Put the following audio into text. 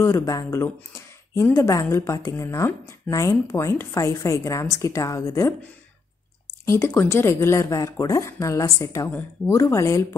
ஒரு பேங்கிளும். இந்த பேங்கிள் பார்த்திங்கன்னா 9.55 கிராம்ஸ் கிட்ட ஆகுது. இது கொஞ்சம் ரெகுலர் வேர் கூட நல்லா செட் ஆகும். ஒரு வளையல்.